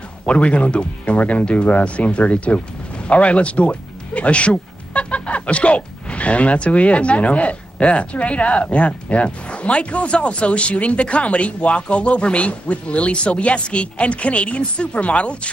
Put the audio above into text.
What are we gonna do? And we're gonna do scene 32. All right, let's do it. Let's shoot. Let's go. And that's who he is, you know? It. Yeah. Straight up. Yeah, yeah. Michael's also shooting the comedy Walk All Over Me with Leelee Sobieski and Canadian supermodel.